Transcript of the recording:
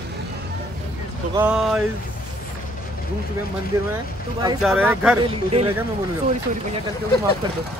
तो गाइस घूम चुके हैं मंदिर में, तो अब जा रहे हैं घर। तो मैं बोलूंगा। सॉरी सॉरी भैया, गलती हो गई, माफ कर दो।